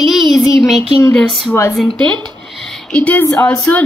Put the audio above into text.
Really easy making this, wasn't it? It is also